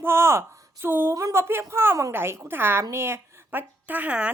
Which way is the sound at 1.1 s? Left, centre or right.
Right.